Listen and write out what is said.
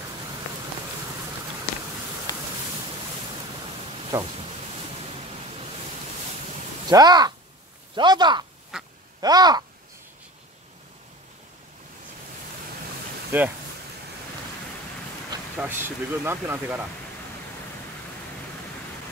잡았습니다. 자! 잡았다! 야! 예. 자씨, 이거 남편한테 가라.